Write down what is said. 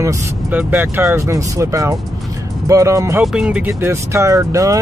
The back tire is gonna slip out. But I'm hoping to get this tire done.